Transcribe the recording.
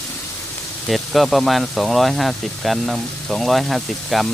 เห็ดก็ประมาณ 250 กรัม 250 กรัม